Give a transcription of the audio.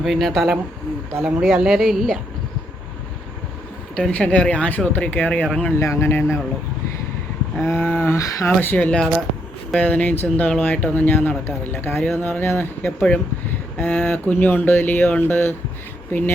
പിന്നെ തലമുടി അല്ലേലും ഇല്ല. ടെൻഷൻ കയറി ആശുപത്രി കയറി ഇറങ്ങണില്ല, അങ്ങനെ തന്നെ ഉള്ളൂ. ആവശ്യമില്ലാതെ വേദനയും ചിന്തകളുമായിട്ടൊന്നും ഞാൻ നടക്കാറില്ല. കാര്യമെന്ന് പറഞ്ഞാൽ എപ്പോഴും കുഞ്ഞുണ്ട്, ലിയോ ഉണ്ട്, പിന്നെ.